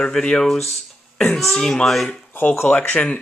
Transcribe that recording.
Videos and see my whole collection.